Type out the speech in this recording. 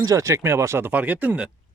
Çekmeye başladı, fark ettin mi?